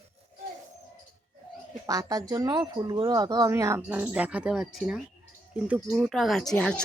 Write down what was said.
পাতার জন্য ফুলগুলো অত আমি আপনাদের দেখাতে পারছি না, কিন্তু পুরোটা গাছে আর।